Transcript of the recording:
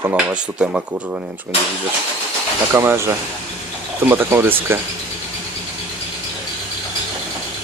Panować. Tutaj ma, kurwa, nie wiem, czy będzie widać na kamerze. Tu ma taką ryskę.